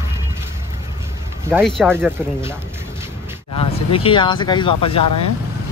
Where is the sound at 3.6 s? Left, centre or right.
Centre.